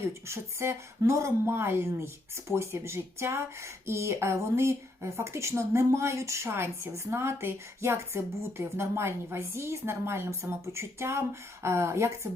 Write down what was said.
Що це нормальний спосіб життя, і вони фактично не мають шансів знати, як це бути в нормальній вазі, з нормальним самопочуттям, як це.